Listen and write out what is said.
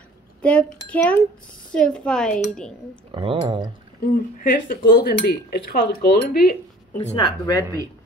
They're cancer fighting. Oh. Here's the golden beet. It's called a golden beet. It's not the red beet.